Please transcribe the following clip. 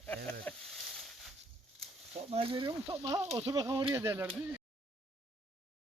Evet. Tokmağı görüyor musun tokmağı? Otur bakalım oraya derlerdi.